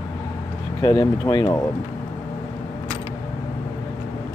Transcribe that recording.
Just cut in between all of them.